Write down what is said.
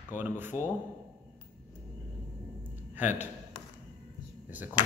Goal number 4, head. Is the